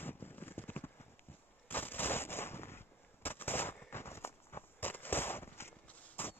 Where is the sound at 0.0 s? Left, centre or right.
Left.